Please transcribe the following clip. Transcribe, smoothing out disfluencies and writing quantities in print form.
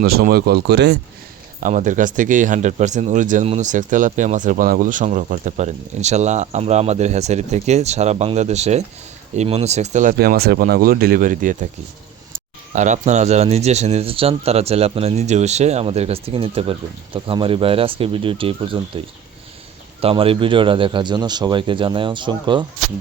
সময় কল করে আমাদের কাছ থেকে এই 100% original monosex tilapia মাছের পোনাগুলো সংগ্রহ করতে পারেন। ইনশাল্লাহ আমরা আমাদের হ্যাচারি থেকে সারা বাংলাদেশে এই মনোসেক্স তেলাপিয়া মাছের পোনাগুলো ডেলিভারি দিয়ে থাকি। আর আপনারা যারা নিজে এসে নিতে চান, তারা চাইলে আপনারা নিজেও এসে আমাদের কাছ থেকে নিতে পারবেন। তো খামারি বাইরে আজকের ভিডিওটি এই পর্যন্তই। তো আমার এই ভিডিওটা দেখার জন্য সবাইকে জানাই অসংখ্য।